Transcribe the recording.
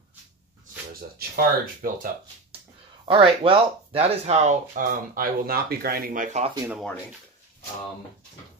So there's a charge built up. All right, well, that is how I will not be grinding my coffee in the morning.